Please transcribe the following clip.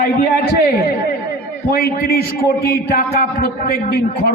Idea আছে? 35 কোটি টাকা প্রত্যেক দিন খরচ।